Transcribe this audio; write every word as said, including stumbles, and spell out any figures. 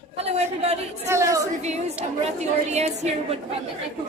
Hello everybody, it's Hello Reviews, and we're at the R D S here with on the Echo.